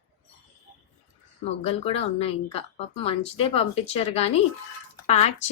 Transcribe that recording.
మొగ్గలు కూడా ఉన్నాయి ఇంకా. పాపం మంచిదే పంపించారు కానీ ప్యాక్.